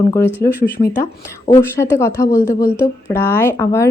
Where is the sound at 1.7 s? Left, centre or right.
Centre.